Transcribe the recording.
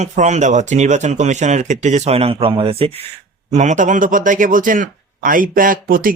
Form দেওয়া হচ্ছে নির্বাচন কমিশনের ক্ষেত্রে, যে 6 নং ফর্ম হয়েছে, মমতা বন্দ্যোপাধ্যায়কে বলছেন আইপ্যাক প্রতীক।